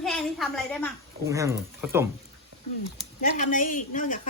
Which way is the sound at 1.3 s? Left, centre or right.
Centre.